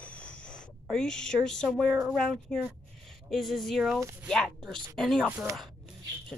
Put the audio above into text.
Are you sure somewhere around here is a zero? Yeah, there's any opera.